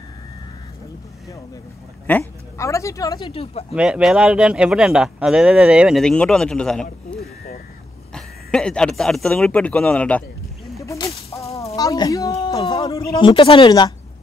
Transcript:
അവിടെ ചുറ്റും, അവിടെ ചുറ്റും. ഇപ്പൊ വേറെ ആരുടെ എവിടെ ഉണ്ടാ? അതെ അതെ അതെ, ഇത് ഇങ്ങോട്ട് വന്നിട്ടുണ്ട് സാധനം. അടുത്തതും കൂടി ഇപ്പൊ എടുക്കുമെന്ന് തോന്നണട്ടാ. മുട്ട സാധനം വരുന്നാ?